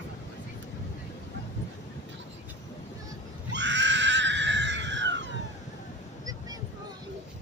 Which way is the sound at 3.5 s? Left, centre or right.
Right.